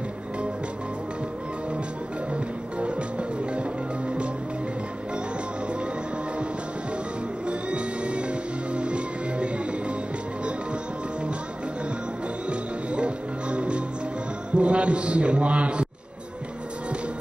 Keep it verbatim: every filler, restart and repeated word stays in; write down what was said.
Pour Matt Sirois.